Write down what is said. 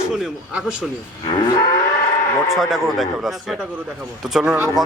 আকর্ষণীয়। মোট 6টা গরু দেখাবো আজকে। 6টা গরু দেখাবো। তো চলুন আমরা।